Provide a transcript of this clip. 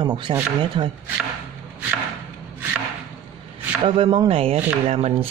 1 cm thôi. Đối với món này thì là mình.